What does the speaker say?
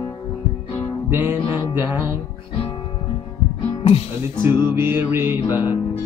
Then I die, only to be revived.